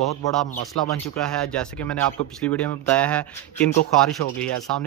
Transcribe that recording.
बहुत बड़ा मसला बन चुका है। जैसे कि मैंने आपको पिछली वीडियो में बताया है कि इनको खारिश हो गई है। सामने।